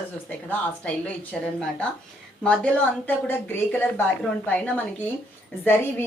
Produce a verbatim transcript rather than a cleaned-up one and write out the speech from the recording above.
వస్తాయి కదా, ఆ స్టైల్లో ఇచ్చారనమాట. మధ్యలో అంతా కూడా grey colour background పైన మనకి జరీ.